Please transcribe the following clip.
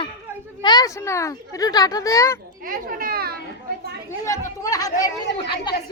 হ্যাঁ শোনা, একটু টাটা দে।